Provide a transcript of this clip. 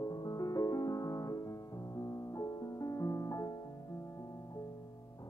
(no speech)